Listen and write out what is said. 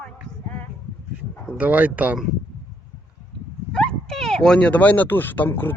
Давай там. О, ні, давай на ту, що там круто.